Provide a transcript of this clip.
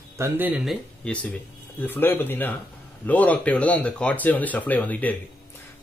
தந்தேன் என்னை இயேசுவே. இது ஃபுல்லாகவே பார்த்தீங்கன்னா லோவர் ஆக்டேவ்ல தான் அந்த கார்ட்ஸே வந்து ஷஃப்லே வந்துகிட்டே இருக்கு.